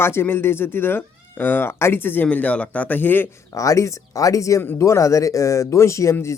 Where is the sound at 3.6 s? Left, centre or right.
Left.